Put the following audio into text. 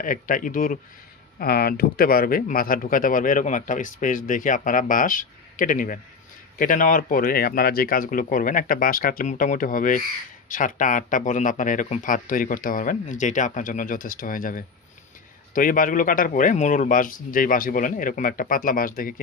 একটা ইঁদুর ঢুকতে পারবে, মাথা ঢুকাতে পারবে, এরকম একটা স্পেস দেখে আপনারা বাঁশ কেটে নেবেন। কেটে নেওয়ার পরে আপনারা যে কাজগুলো করবেন, একটা বাঁশ কাটলে মোটামুটি হবে 7টা 8টা পর্যন্ত আপনারা এরকম ফাঁদ তৈরি করতে পারবেন, যেটা আপনার জন্য যথেষ্ট হয়ে যাবে। তো এই বাঁশগুলো কাটার পরে মোরল বাঁশ, যেই বাঁশই বলেন, এরকম একটা পাতলা বাঁশ দেখে।